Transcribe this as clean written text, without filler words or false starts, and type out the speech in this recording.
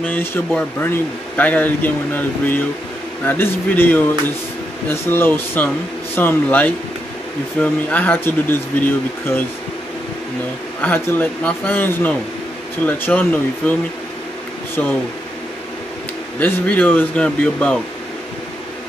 Man, it's your boy Bernie back at it again with another video. Now this video is a little some light, you feel me? I had to do this video because, you know, I had to let my fans know, to let y'all know, you feel me? So this video is gonna be about